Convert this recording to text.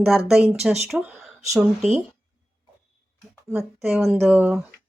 ಒಂದು ಅರ್ಧ ಇಂಚಷ್ಟು ಶುಂಠಿ ಮತ್ತು ಒಂದು.